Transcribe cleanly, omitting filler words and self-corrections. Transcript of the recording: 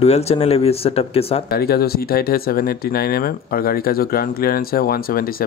Dual channel ABS setup के साथ। गाड़ी का जो सीट हाइट है 789 mm और गाड़ी का जो ग्राउंड क्लियरेंस है 177।